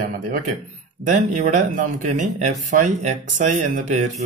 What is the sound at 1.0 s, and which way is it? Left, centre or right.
Speech, right.